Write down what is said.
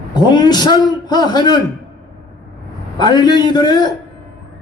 공산화하는 빨갱이들의.